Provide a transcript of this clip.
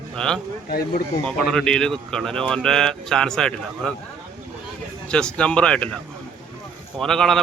Time എടുക്കും. ഓൻ റെഡിയിൽ നിൽക്കുകയാണ്. ഓന്റെ ചാൻസ് ആയിട്ടില്ല, ഓനെ ചെസ്റ്റ് നമ്പർ ആയിട്ടില്ല. ഓനെ കാണാൻ.